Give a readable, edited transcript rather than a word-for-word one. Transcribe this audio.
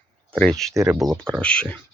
3-4 було б краще.